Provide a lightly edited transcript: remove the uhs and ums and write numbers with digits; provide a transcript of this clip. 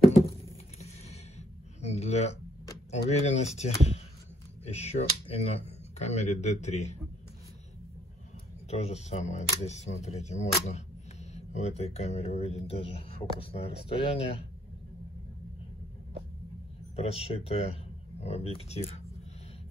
Для уверенности еще и на камере D3. То же самое здесь, смотрите, можно в этой камере увидеть даже фокусное расстояние, прошитое в объектив.